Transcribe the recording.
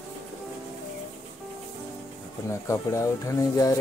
अपना कपड़ा उठाने जा रहे।